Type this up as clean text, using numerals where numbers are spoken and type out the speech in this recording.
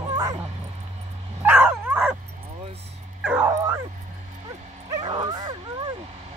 Aus. Aus.